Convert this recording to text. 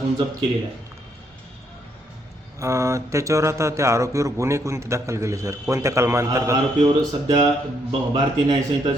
जप्त केलेला आहे. त्याच्यावर आता त्या आरोपीवर गुन्हे कोणते दाखल केले सर? कोणत्या कलमांतर्गत? आरोपीवर सध्या भारतीय न्यायसंहिता.